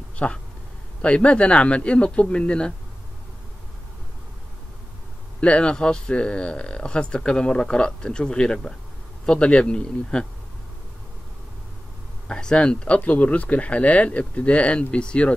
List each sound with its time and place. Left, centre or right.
0.1 s a sound: centre
1.0 s speech: centre
5.4 s speech: centre
12.3 s speech: centre